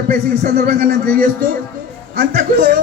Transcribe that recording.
చెప్పేసి ఈ సందర్భంగా నేను తెలియజేస్తూ, అంతకు.